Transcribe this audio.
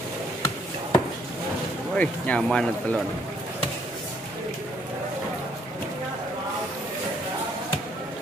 Wih, nyaman telur.